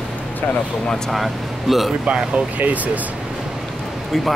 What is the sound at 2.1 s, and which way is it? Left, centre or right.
Speech, right.